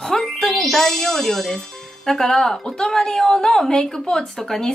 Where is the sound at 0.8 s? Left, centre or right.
Centre.